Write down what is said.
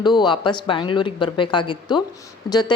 ವಾಪಸ್ ಬ್ಯಾಂಗ್ಳೂರಿಗೆ ಬರಬೇಕಾಗಿತ್ತು. ಜೊತೆ.